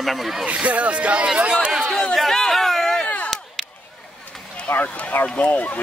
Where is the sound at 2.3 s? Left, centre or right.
Centre.